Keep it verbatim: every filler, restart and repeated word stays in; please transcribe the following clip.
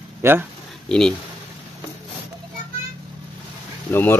Ya, ini nomor.